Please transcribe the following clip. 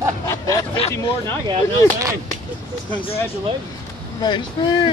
That's 50 more than I got. No, hey, congratulations. Nice.